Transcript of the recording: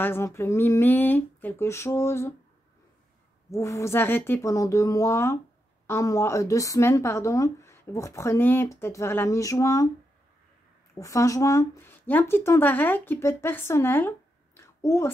Par exemple, mi-mai, quelque chose. Vous vous arrêtez pendant 2 mois, un mois, 2 semaines, pardon. Vous reprenez peut-être vers la mi-juin ou fin juin. Il y a un petit temps d'arrêt qui peut être personnel ou